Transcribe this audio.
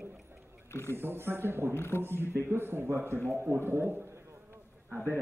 Et c'est son cinquième produit, Foxy du Pecos, qu'on voit actuellement au trot. Un bel